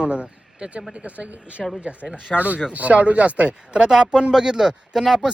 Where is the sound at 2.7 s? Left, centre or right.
Right.